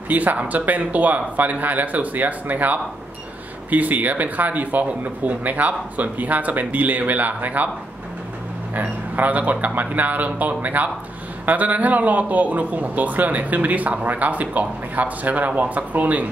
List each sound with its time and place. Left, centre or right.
0.1 s a man's voice: right
9.1 s a man's voice: right